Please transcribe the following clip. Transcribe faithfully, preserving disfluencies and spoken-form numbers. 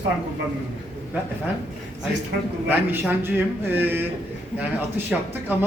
Tank kullandınız mı? Ben, efendim? Siz tank Ben nişancıyım. Ee, yani atış yaptık ama.